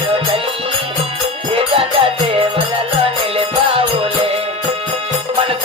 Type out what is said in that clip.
తల్లి ఏకాంత సేవలలో నిలిపావులే. మన.